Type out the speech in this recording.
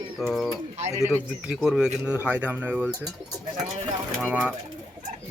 তো এই দুটো বিক্রি করবে, কিন্তু হাই দাম নেবে বলছে মামা।